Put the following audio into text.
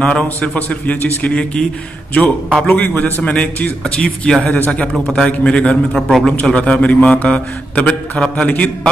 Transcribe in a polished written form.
रहा हूँ सिर्फ और सिर्फ ये चीज़ के लिए कि जो आप लोगों की वजह से मैंने एक चीज़ अचीव किया है। जैसा कि आप लोगों को पता है कि मेरे घर में थोड़ा प्रॉब्लम चल रहा था, मेरी माँ का तबीयत खराब था, लेकिन।